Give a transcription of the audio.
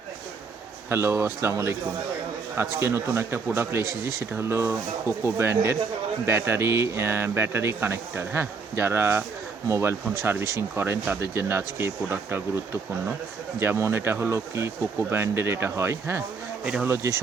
Hello, আসসালামু আলাইকুম। আজকে নতুন একটা প্রোডাক্ট এসেছি, সেটা হলো কোকো ব্র্যান্ডের ব্যাটারি কানেক্টার। হ্যাঁ, যারা mobile phone servicing করেন তাদের জন্য আজকে এই প্রোডাক্টটা গুরুত্বপূর্ণ। যেমন এটা হলো কি কোকো ব্র্যান্ডের এটা হয়। হ্যাঁ, এটা হলো যে।